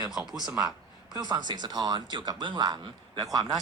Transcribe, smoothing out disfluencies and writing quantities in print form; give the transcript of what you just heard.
มของผู้สมัคร เพื่อฟังเสียงสะท้อนเกี่ยวกับเบื้องหลัง และความน่า